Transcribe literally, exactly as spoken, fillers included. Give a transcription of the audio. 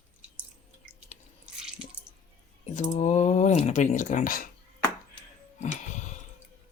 ഇതുപോലെ ഇങ്ങനെ പിഴിഞ്ഞെടുക്കണ്ട.